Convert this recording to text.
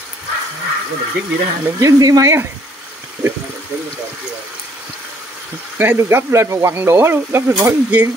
Cái mình trứng gì đó hả? Đụng trứng đi mấy rồi. Đây tôi gấp lên mà quằn đũa luôn, gấp lên mỗi chiên.